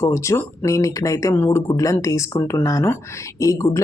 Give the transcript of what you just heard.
నేను ఇక్కడైతే 3 గుడ్లను తీసుకుంటున్నాను. ఈ గుడ్ల.